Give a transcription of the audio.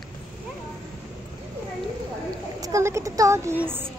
Let's go look at the doggies.